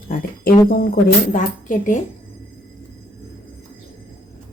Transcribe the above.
আর এরকম করে দাগ কেটে।